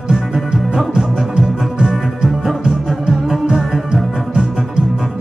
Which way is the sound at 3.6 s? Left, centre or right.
Centre.